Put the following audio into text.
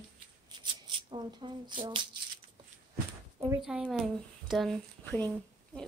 A long time, so every time I'm done putting it.